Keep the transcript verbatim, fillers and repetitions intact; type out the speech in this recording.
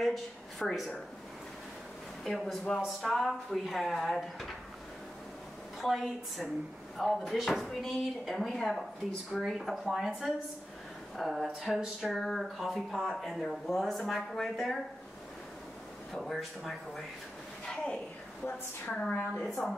Fridge, freezer. It was well stocked. We had plates and all the dishes we need, and we have these great appliances, a toaster, coffee pot, and there was a microwave there. But where's the microwave? Hey, let's turn around. It's on